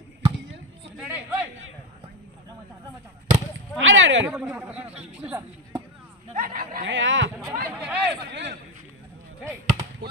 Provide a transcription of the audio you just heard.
ஆடு ஆடு ஆடு. ஏயா.